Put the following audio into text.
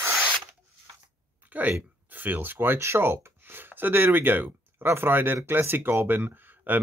Okay, feels quite sharp. So there we go. Roughryder Classic Carbon.